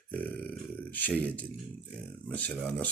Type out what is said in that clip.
Şey edin, mesela nasıl